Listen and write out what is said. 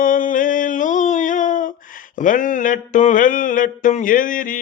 அல்லேலூயா. வெல்லட்டும் வெல்லட்டும் எதிரி.